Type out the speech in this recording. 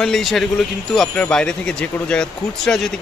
এই শাড়িগুলো কিন্তু আপনার বাইরে থেকে যে কোনো জায়গায় খুচরা যদি